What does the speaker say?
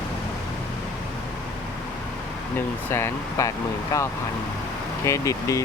189,000 เครดิตดี